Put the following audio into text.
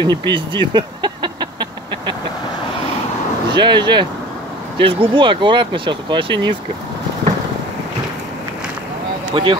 Не пизди. Езжай, езжай. Через губу аккуратно сейчас, тут вообще низко. Давай, давай.